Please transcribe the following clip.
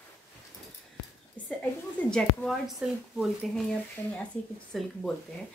इसे I think इसे jacquard silk बोलते हैं या पता नहीं ऐसे ही कुछ सिल्क बोलते हैं।